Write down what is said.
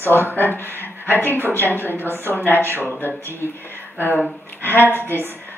So I think for Yentl it was so natural that he had this.